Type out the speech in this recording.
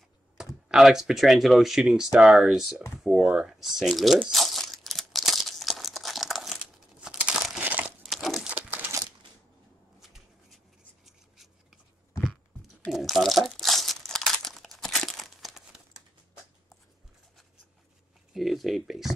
Alex Pietrangelo, Shooting Stars for St. Louis. And final pack is a base.